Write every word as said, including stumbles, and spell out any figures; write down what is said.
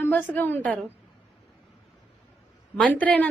మెంబర్స్గా ఉంటారు. మంత్రి అయిన.